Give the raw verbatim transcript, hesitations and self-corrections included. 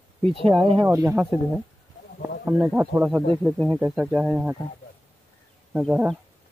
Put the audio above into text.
पीछे आए हैं और यहाँ से जो है हमने कहा थोड़ा सा देख लेते हैं कैसा क्या है यहाँ का नज़ारा।